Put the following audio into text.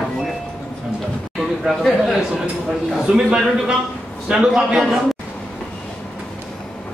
Sumit, why don't you come? Stand up, आप यहाँ जाओ।